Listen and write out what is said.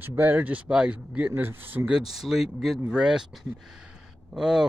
Better just by getting some good sleep, getting rest. Oh.